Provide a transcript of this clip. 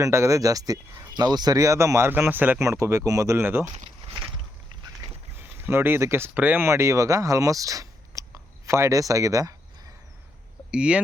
ಆಗೋದೇ ಜಾಸ್ತಿ. ನಾವು ಸರಿಯಾದ ಮಾರ್ಗನ ಸೆಲೆಕ್ಟ್ ಮಾಡ್ಕೋಬೇಕು ಮೊದಲನೇದು. ನೋಡಿ, ಇದಕ್ಕೆ ಸ್ಪ್ರೇ ಮಾಡಿ ಇವಾಗ ಆಲ್ಮೋಸ್ಟ್ 5 ಡೇಸ್ ಆಗಿದೆ. ಏನು.